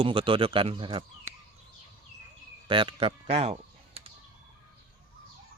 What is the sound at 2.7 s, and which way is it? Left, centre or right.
Speech, right.